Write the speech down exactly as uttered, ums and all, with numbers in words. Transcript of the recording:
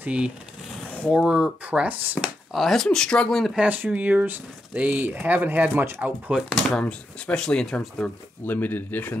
Horror Press uh, has been struggling the past few years. They haven't had much output in terms, especially in terms of their limited edition.